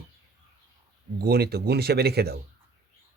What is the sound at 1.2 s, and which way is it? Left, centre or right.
Speech, right.